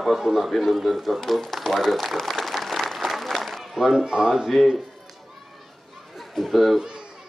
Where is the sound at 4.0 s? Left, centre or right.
Right.